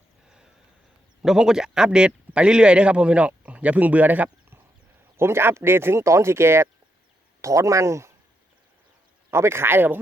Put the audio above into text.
เดี๋ยวผมก็จะอัปเดตไปเรื่อยๆนะครับผมพี่น้องอย่าเพิ่งเบื่อนะครับ ผมจะอัปเดตถึงตอนที่แก ถอนมัน เอาไปขายเลยครับผม